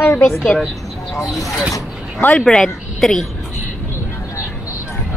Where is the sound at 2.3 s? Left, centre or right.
Centre.